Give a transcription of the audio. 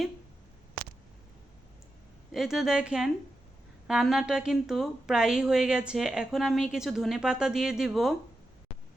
এই তো দেখেন, রান্নাটা কিন্তু প্রায়ই হয়ে গেছে। এখন আমি কিছু ধনেপাতা দিয়ে দিব।